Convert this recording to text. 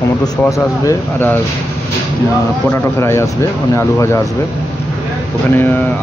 Tomato sauce আসবে আর potato fry আসবে, মানে আলু ভাজা আসবে ওখানে।